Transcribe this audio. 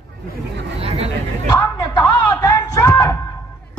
हमने कहा अटेंशन।